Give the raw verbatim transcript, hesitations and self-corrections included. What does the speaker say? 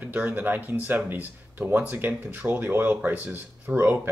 During the nineteen seventies to once again control the oil prices through OPEC.